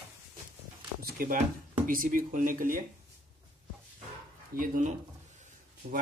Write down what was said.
उसके बाद पीसीबी खोलने के लिए ये दोनों।